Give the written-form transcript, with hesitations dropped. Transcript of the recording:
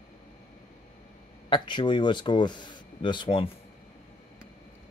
Actually, let's go with this one.